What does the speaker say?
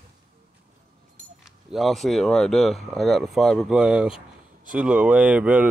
You all see it right there. I got the fiberglass. She look way better.